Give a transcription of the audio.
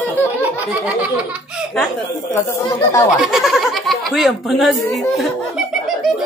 Ha? Katawa. Uy, ang pangagit.